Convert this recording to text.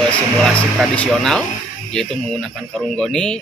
Simulasi tradisional, yaitu menggunakan karung goni.